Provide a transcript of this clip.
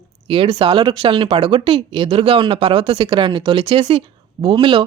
7 సాలవృక్షాలని పడగొట్టి ఎదురుగా ఉన్న పర్వత శిఖరాన్ని తొలిచేసి భూమిలో